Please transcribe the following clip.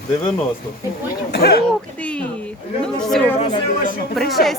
90. Ух ти! Ну все, прощай.